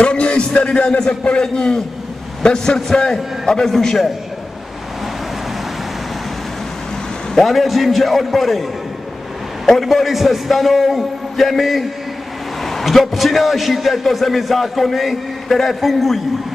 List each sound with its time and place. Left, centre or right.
0.0 s a man's voice: left; by 4.1 s centre
7.3 s a man's voice: centre
9.7 s a man's voice: centre